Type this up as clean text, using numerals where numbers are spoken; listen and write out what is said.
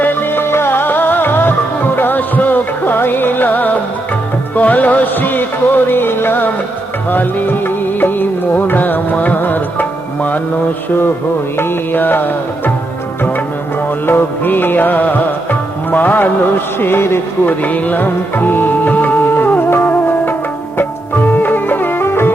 ফেলিয়া কুরস খাইলাম, কলসি করিলাম খালি। মন আমার মানুষ হইয়া জন্ম লোভিয়া মানুষের করিলাম কি?